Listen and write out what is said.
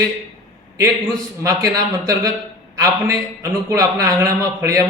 એક વૃક્ષ મા કે નામ અંતર્ગત આપને અનુકૂળ આપના આંગણામાં, ફળિયામાં.